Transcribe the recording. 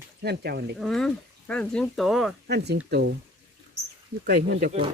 เฮือนเจ้านี่ พันธุ์สิงโต พันธุ์สิงโต อยู่ใกล้เฮือนเจ้าของ